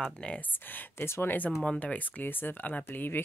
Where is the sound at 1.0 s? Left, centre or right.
Left.